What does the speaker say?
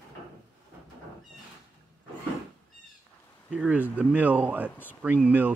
Here is the mill at Springmill